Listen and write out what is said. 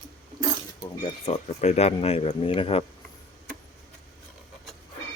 ไขควงแบตสอดเข้าไปด้านในแบบนี้นะครับ